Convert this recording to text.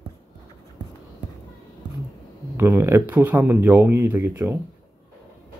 그러면 F3은 0이 되겠죠.